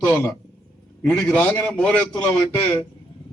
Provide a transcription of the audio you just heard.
ఉన్నా. వీడికి రాగానే మోరెత్తున్నామంటే.